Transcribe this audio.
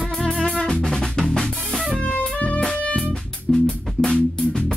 (no speech)